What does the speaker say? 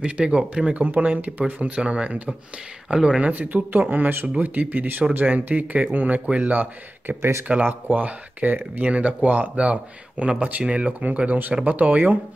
Vi spiego prima i componenti, poi il funzionamento. Allora, innanzitutto ho messo due tipi di sorgenti, che una è quella che pesca l'acqua che viene da qua, da una bacinella o comunque da un serbatoio.